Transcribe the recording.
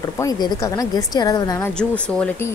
போட்டிருப்போம். இது எதுக்காகனா கெஸ்ட் யாராவது வந்தாங்கன்னா ஜூஸோ இல்லை டீ.